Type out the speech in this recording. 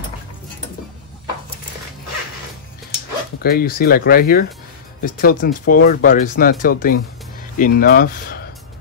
Okay, you see like right here, it's tilting forward, but it's not tilting enough.